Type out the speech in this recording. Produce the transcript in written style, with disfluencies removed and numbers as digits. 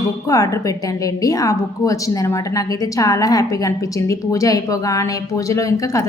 Book order పెట్టానులేండి, ఆ book వచ్చిందనమాట. నాకైతే చాలా హ్యాపీగా అనిపించింది. పూజ అయిపోగానే పూజలో ఇంకా కథ.